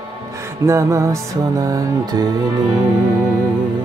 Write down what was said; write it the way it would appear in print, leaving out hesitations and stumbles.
남아선 안 되는.